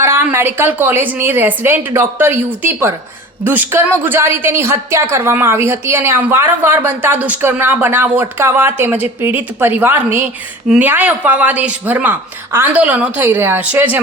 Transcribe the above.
Medical કોલેજની resident doctor યુવતી પર દુષ્કર્મ ગુજારી તેની હત્યા કરવામાં આવી હતી અને આમ વારંવાર બનતા દુષ્કર્મના બનાવો અટકાવવા તેમજ પીડિત પરિવારને ન્યાય અપાવવા દેશભરમાં આંદોલનો થઈ રહ્યા છે. જેમાં